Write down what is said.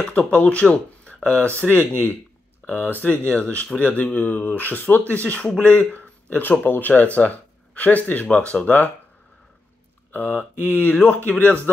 Кто получил средние, значит, вреды 600 тысяч фублей, это что получается? 6 тысяч баксов, да? И легкий вред.